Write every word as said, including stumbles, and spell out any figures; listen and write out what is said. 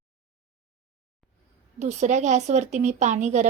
दुसऱ्या गॅसवरती मी पाणी गरम.